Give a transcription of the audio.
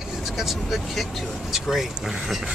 It's got some good kick to it. It's great.